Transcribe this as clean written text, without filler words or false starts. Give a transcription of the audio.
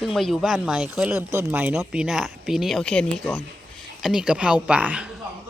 พิ่งมาอยู่บ้านใหม่ค่อยเริ่มต้นใหม่เนาะปีหน้า ปีนี้เอาแค่นี้ก่อน อันนี้กะเพราป่า